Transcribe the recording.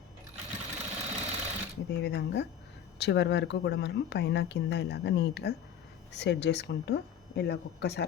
ఇదే విధంగా చివరి వరకు కూడా మనం పైన కింద ఇలాగ నీట్గా సెట్ చేసుకుంటూ ఇలా ఒక్కసారి.